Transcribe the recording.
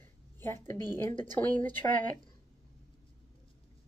You have to be in between the track.